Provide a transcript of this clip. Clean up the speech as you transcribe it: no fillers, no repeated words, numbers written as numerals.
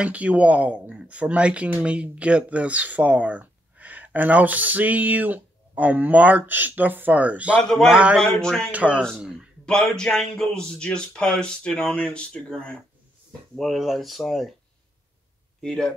Thank you all for making me get this far. And I'll see you on March the 1st. By the way, My return. Bojangles just posted on Instagram. What did I say? Eat at